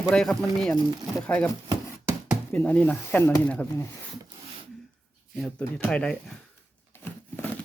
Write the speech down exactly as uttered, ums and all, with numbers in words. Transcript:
บ่ได้ครับมันมีอันคล้ายๆกับ เป็นอันนี้นะแผ่นอันนี้นะครับนี่ นี่ครับตัวที่ถ่ายได้